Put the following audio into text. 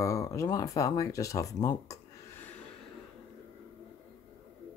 As a matter of fact, I might just have milk.